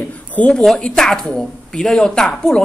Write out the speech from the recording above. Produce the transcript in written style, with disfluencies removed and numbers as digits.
湖泊一大坨，比例又大，不容。